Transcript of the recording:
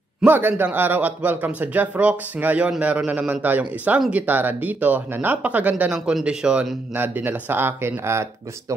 Magandang araw at welcome sa Jeff Rocks. Ngayon meron na naman tayong isang gitara dito na napakaganda ng kondisyon na dinala sa akin at gusto